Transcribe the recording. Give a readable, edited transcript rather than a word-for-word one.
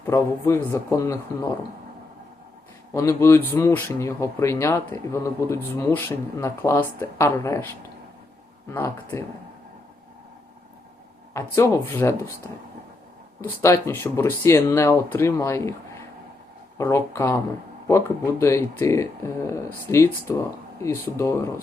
Правових законних норм. Вони будуть змушені його прийняти, і вони будуть змушені накласти арешт на активи. А цього вже достатньо. Достатньо, щоб Росія не отримала їх роками, поки буде йти слідство і судовий розгляд.